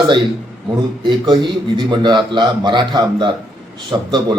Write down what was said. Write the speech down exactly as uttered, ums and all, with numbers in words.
जाईल म्हणून एकही विधिमंडळातला मराठा आमदार शब्द बोला.